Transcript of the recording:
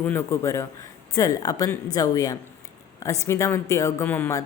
नको बरं, चल आपण जाऊया. अस्मिता म्हणते, अगं मम्मा.